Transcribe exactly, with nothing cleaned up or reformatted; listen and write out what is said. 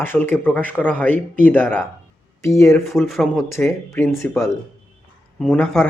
আসলকে প্রকাশ করা হয় পি দ্বারা। পি এর ফুল ফর্ম হচ্ছে প্রিন্সিপাল। মুনাফার।